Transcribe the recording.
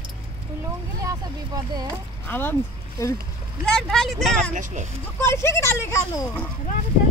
লুঙ্গিলি আছে বিপদে। আমার লেট ঢালি দেন, কলসি ডালি গেল।